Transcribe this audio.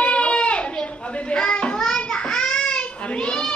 I want ice cream.